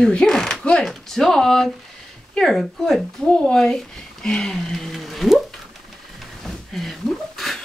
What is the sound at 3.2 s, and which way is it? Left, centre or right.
Speech, centre.